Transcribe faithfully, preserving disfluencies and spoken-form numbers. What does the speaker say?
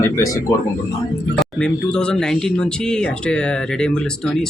చెప్పేసి కోరుకుంటున్నాను. మేము two thousand nineteen నుంచి రెడ్ అంబులెన్స్తోని.